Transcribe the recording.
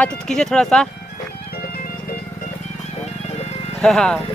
बात कीजिए थोड़ा सा।